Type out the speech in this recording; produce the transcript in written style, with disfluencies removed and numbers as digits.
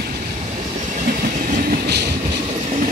(no speech)